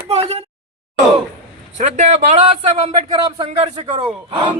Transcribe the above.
श्रद्धेय बाळासाहेब आंबेडकर, आप संघर्ष करो.